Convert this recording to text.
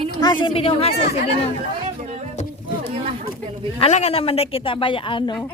Ha, si Binong, ha, si Binong. Alangan naman na kita baya ano.